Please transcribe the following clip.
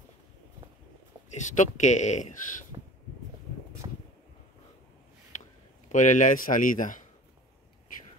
¿Esto qué es? Por la de salida.